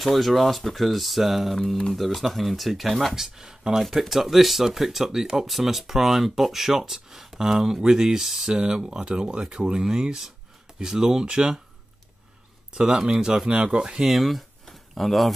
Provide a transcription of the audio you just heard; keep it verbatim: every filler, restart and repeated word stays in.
Toys R Us because um, there was nothing in T K Maxx, and I picked up this. I picked up the Optimus Prime Botshot um, with his, uh, I don't know what they're calling these, his launcher. So that means I've now got him, and I've